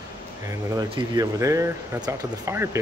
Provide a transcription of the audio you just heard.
And another TV over there. That's out to the fire pit.